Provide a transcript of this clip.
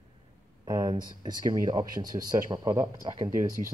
And it's giving me the option to search my product. I can do this using